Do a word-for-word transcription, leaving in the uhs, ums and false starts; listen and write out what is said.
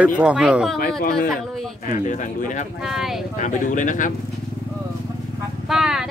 For her. Fight for เธอสั่งลุย อ่าเธอสั่งลุยนะครับ ใช่ ตามไปดูเลยนะครับ ป้า.